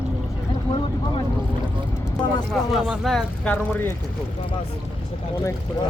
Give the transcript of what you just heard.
মাছ না কারো মরে অনেক।